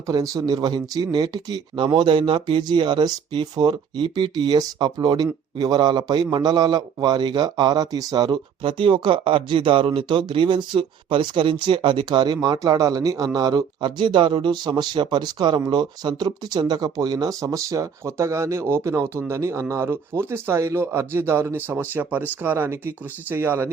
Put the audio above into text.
Conference నిర్వహించి నేటికి నమోదైన PGRS, P4, EPTS uploading వివరాలపై మండలాల వారీగా ఆరా తీశారు. ప్రతి ఒక్క అర్జీదారునితో గ్రీవెన్స్ పరిష్కరించే అధికారి మాట్లాడాలని అన్నారు. అర్జీదారుడు సమస్య పరిష్కారంలో సంతృప్తి చెందకపోయినా సమస్య కొత్తగానే ఓపెన్ అవుతుందని అన్నారు. పూర్తి స్థాయిలో అర్జీదారుని సమస్య పరిష్కారానికి కృషి చేయాలని.